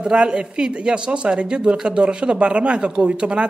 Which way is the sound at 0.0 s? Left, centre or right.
Centre.